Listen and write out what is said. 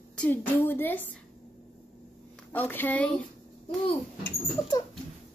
To do this. Okay. Move. What the?